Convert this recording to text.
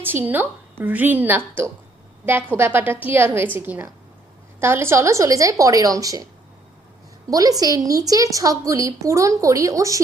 চিহ্ন ঋণাত্মক। দেখো ব্যাপারটা ক্লিয়ার হয়েছে কিনা। তাহলে চলো চলে যাই পরের অংশে। বলেছে নিচের ছকগুলি পূরণ করি ও।